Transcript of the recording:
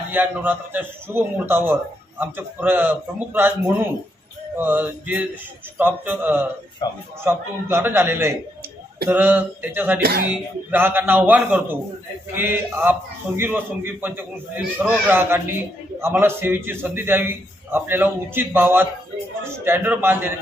या नवरात्राच्या शुभ मुहूर्तावर आमचे प्रमुख राज म्हणून जे शॉपचं उद्घाटन झालेलं आहे, तर त्याच्यासाठी मी ग्राहकांना आव्हान करतो की आप सोनगीर व सोनगीर पंचक्रोशीतील सर्व ग्राहकांनी आम्हाला सेवेची संधी द्यावी. आपल्याला उचित भावात स्टँडर्ड माल देण्याची.